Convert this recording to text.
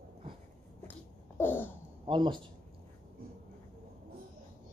Almost.